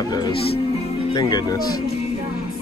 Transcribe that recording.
Those. Thank goodness.